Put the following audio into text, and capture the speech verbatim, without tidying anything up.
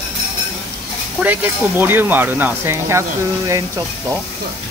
これ結構ボリュームあるな。せんひゃくえんちょっと。